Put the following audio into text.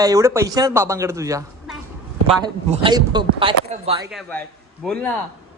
एवढे पैसे नाहीत बाबांकडे तुझ्या. Bye bye bye काय बाय काय बाय बोल ना.